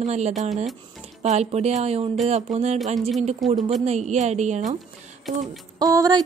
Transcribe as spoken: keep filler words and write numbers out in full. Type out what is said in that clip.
നല്ലതാണ്. പാൽപ്പൊടി ആയതുകൊണ്ട് അപ്പോൾ ഒന്ന് അഞ്ച് മിനിറ്റ് കൂടുമ്പോൾ നെയ്യ് ആഡ് ചെയ്യണം. ഓവറായിട്ട്.